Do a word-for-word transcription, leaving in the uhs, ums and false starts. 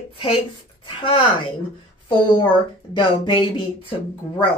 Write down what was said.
It takes time for the baby to grow.